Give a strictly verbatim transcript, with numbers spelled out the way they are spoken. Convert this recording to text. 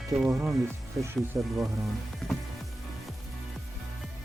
Кілограм вісімсот шістдесят два грами.